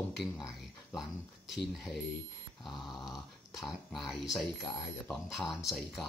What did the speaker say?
東京捱冷天氣啊，嘆捱世界就當嘆世界。